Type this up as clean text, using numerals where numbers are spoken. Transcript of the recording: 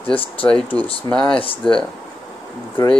Just try to smash the gray.